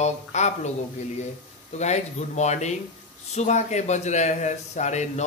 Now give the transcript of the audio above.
आप लोगों के लिए। तो guys good morning, सुबह के बज रहे हैं 9:30।